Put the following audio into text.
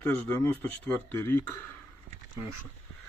Теж 94 рік, тому що.